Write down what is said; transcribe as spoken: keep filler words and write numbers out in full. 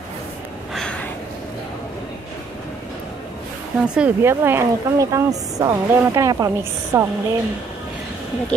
หนังสือเพียบเลย อันนี้ก็มีตั้งสองเล่มแล้วก็ในกระเป๋ามีอีกสองเล่ม เมื่อกี้